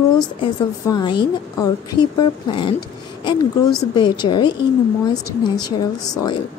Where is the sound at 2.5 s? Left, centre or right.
Left.